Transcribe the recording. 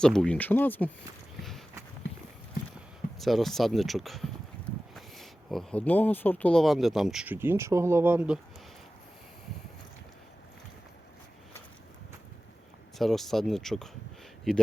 Забув іншу назву. Це розсадничок одного сорту лаванди, там чуть-чуть іншого лаванду. Це розсадничок.